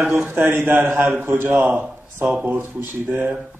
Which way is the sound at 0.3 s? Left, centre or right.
Right.